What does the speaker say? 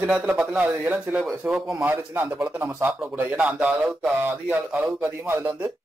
நேரத்துல பாத்தீங்கன்னா அது இளம் சிவப்பா மாறுச்சுன்னா அந்த பழத்தை நம்ம சாப்பிடக்கூடாது. ஏன்னா அந்த அளவுக்கு அதிகமா அதுல வந்து